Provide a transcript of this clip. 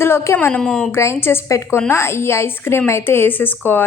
ఇందులోకి మనము గ్రైండ్ చేసి పెట్టుకున్న ఈ ఐస్ క్రీమ్ అయితే వేసేసుకోవాలి.